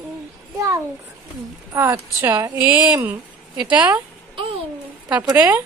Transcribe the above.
আচ্ছা, এম। এটা? তারপরে?